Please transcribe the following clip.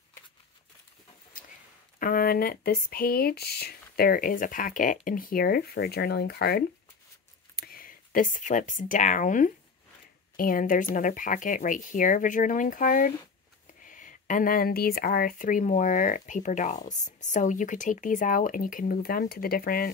On this page, there is a pocket in here for a journaling card. This flips down, and there's another pocket right here of a journaling card. And then these are three more paper dolls. So you could take these out and you can move them to the different